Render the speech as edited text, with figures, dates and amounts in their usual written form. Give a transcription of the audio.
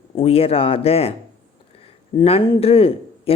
உயராத. நன்று.